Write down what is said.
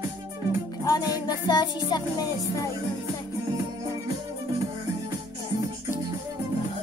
I mean, the 37 minutes 31 seconds.